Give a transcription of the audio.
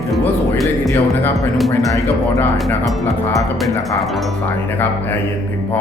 ถือว่าสวยเลยทีเดียวนะครับภายในก็พอได้นะครับ ราคาก็เป็นราคามอเตอร์ไซค์นะครับแอร์เย็นเพียงพอ